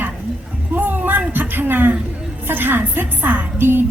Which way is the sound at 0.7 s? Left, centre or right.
Right.